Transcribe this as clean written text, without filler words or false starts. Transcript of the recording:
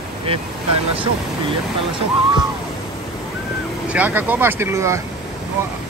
Eppäillä sopii, eppäillä sopii. Se aika kovasti lyö nuo.